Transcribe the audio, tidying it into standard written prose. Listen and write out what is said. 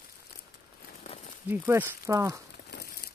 Di questa.